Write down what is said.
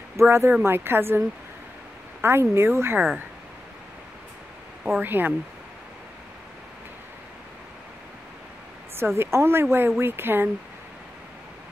Brother, my cousin. I knew her or him. So the only way we can